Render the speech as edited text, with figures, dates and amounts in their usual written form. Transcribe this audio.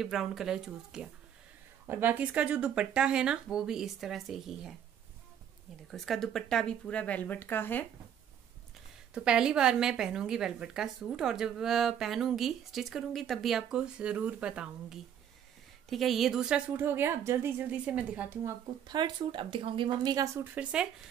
Brown colour choose किया। और बाकी इसका जो दुपट्टा है ना वो भी इस तरह से ही है। ये देखो इसका दुपट्टा भी पूरा वेलवेट का है। तो पहली बार मैं पहनूंगी वेलवेट का सूट, और जब पहनूंगी स्टिच करूंगी तब भी आपको ज़रूर बताऊंगी, ठीक है। ये दूसरा सूट हो गया। अब जल्दी जल्दी से मैं दिखाती हूँ आपको थर्ड सूट। अब दिखाऊंगी मम्मी का सूट फिर से।